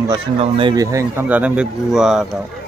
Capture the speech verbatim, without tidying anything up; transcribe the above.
गासिनो दं। नैबेहाय ओंखाम जादों बे गुवाराव।